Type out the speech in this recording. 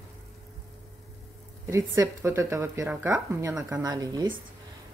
Рецепт вот этого пирога у меня на канале есть.